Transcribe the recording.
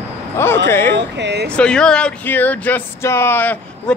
Okay. Okay. So you're out here just